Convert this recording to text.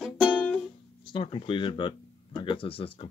It's not completed, but I guess it's as complete.